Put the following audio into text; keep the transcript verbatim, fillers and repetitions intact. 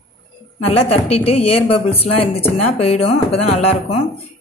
நல்லா தட்டிட்டு ஏர் பபிள்ஸ்லாம் இருந்துச்சுன்னா போயிடும், அப்போ தான் நல்லாயிருக்கும்.